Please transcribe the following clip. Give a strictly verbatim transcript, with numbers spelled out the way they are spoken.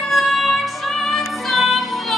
Direction.